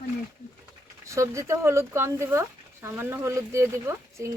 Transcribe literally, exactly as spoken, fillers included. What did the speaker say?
সবজিতে হলুদ কম দিব, সামান্য হলুদ দিয়ে দিব। চিংড়ি।